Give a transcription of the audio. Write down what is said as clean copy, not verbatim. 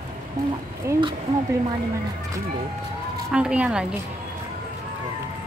Ini mau beli makan di mana? Ini. Angkringan lagi.